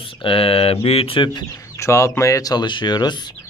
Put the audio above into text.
Büyütüp çoğaltmaya çalışıyoruz.